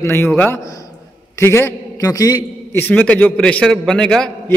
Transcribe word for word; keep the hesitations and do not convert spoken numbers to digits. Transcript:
नहीं होगा, ठीक है, क्योंकि इसमें का जो प्रेशर बनेगा ये।